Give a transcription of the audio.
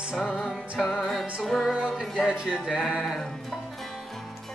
Sometimes the world can get you down.